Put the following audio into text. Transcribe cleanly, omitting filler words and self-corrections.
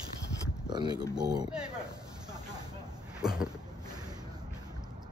That nigga bored.